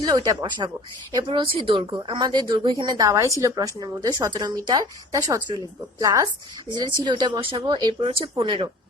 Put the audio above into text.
ওইটা বসাবো। এরপর হচ্ছে দৈর্ঘ্য, আমাদের দৈর্ঘ্য এখানে দেওয়াই ছিল প্রশ্নের মধ্যে 17 মিটার, তা 17 লিখবো, প্লাস যেটা ছিল ওইটা বসাবো। এরপর হচ্ছে 15।